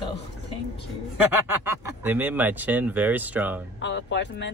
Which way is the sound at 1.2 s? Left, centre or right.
Centre.